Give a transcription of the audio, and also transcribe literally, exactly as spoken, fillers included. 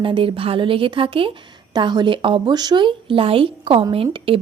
আপনাদের ভালো লেগে থাকে তাহলে অবশ্যই লাইক, কমেন্ট।